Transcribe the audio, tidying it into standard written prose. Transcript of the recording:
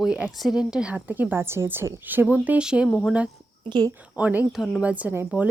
ওই অ্যাক্সিডেন্টের হাত থেকে বাঁচিয়েছে। সেবন্তী এসে মোহনাকে অনেক ধন্যবাদ জানায়, বলে।